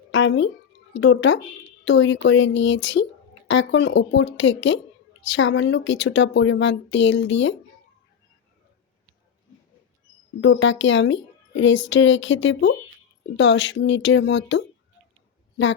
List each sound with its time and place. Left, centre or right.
0.1 s a sound: left
0.9 s speech: left
10.4 s a woman's voice: left